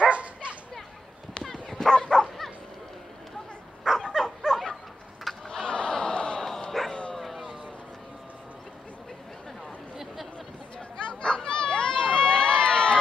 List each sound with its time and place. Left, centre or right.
0.0 s bow-wow: right
1.4 s dog: centre
3.9 s dog: centre
4.2 s dog: centre
5.3 s a sound: centre
5.7 s a sound: left
6.9 s bow-wow: left
11.0 s a sound: left
11.2 s crowd: left